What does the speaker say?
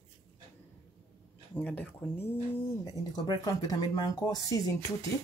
Nga def ko nii, nga indi ko. Breadcrumbs bi tamit maa ngi ko season tuuti.